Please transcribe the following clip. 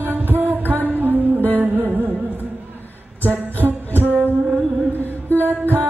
ยงแค่คนหนึ่ง จะคิดถึง และค